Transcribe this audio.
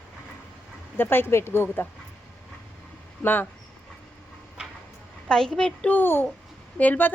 పైకి పెట్టు గోగుతా మా, పైకి పెట్టు, వెళ్ళిపోతా.